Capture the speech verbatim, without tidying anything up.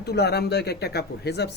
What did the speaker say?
তুলো আরামদায়ক একটা কাপড়, হেজাব।